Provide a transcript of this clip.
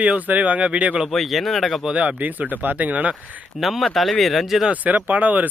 சரி வாங்க வீடியோக்குள்ளே போய் என்ன நடக்க போகுது அப்படின்னு சொல்லிட்டு பார்த்தீங்கன்னா, நம்ம தலைவி ரஞ்சிதம் சிறப்பான ஒரு